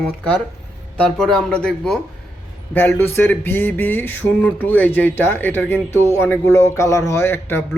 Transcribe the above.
চমৎকার। তারপরে আমরা দেখব ভ্যালডুসের VB02, এই যে এটার কিন্তু অনেকগুলো কালার হয়, একটা ব্লু।